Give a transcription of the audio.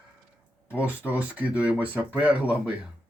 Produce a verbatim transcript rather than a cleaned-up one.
Просто розкидуємося перлами.